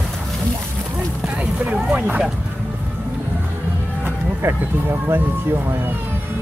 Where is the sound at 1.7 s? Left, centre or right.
Right.